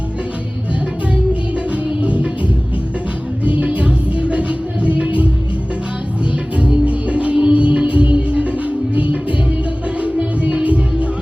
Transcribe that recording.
பெருக பண்ணிடுவேன். உன்னை ஆசீர்வதிக்கவே ஆசீர்வதித்திடுவேன். உன்னை பெருக பண்ணவே.